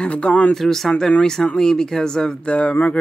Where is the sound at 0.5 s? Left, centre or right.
Centre.